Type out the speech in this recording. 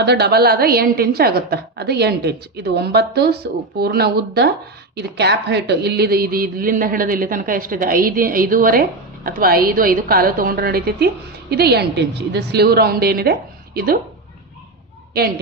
ಅದು ಡಬಲ್ ಆದರೆ 8 ಇಂಚ್ ಆಗುತ್ತೆ. ಅದು 8 ಇಂಚ್. ಇದು 9 ಪೂರ್ಣ ಉದ್ದ. ಇದು ಕ್ಯಾಪ್ ಹೈಟು ಇಲ್ಲಿದು, ಇದು ಇಲ್ಲಿಂದ ಹಿಡಿದು ಇಲ್ಲಿ ತನಕ ಎಷ್ಟಿದೆ? 5, 5.5 ಅಥವಾ 5, 5.25 ತೊಗೊಂಡ್ರೆ ನಡೀತೈತಿ. ಇದು 8 ಇಂಚ್. ಇದು ಸ್ಲೀವ್ ರೌಂಡ್ ಏನಿದೆ, ಇದು 8.